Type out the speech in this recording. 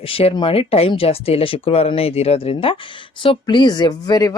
Share ಮಾಡಿ. Time ಜಾಸ್ತಿ ಇಲ್ಲ, ಶುಕ್ರವಾರನೇ ಇದಿರೋದ್ರಿಂದ. So please every.